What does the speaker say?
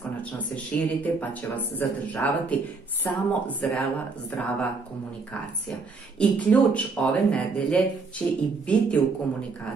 Beskonačno se širite, pa će vas zadržavati samo zrela, zdrava komunikacija. I ključ ove nedelje će i biti u komunikaciji.